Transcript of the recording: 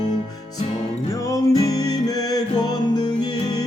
성령님의 권능이.